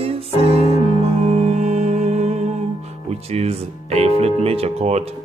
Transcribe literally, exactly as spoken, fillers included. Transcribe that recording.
Which is A flat major chord.